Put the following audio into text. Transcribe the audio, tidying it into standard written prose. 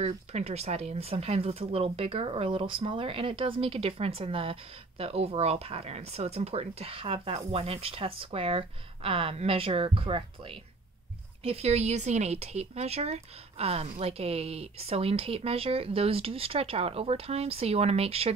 Printer settings. Sometimes it's a little bigger or a little smaller, and it does make a difference in the overall pattern. So it's important to have that 1-inch test square measure correctly. If you're using a tape measure, like a sewing tape measure, those do stretch out over time, so you want to make sure